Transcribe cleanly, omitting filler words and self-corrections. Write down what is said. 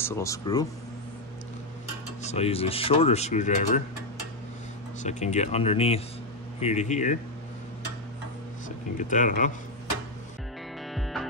Little screw. So I use a shorter screwdriver so I can get underneath here to here, so I can get that off.